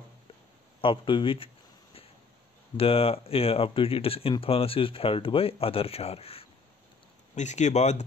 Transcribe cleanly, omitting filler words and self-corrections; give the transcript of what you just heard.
up to which its influence is felt by other charge. इसके बाद।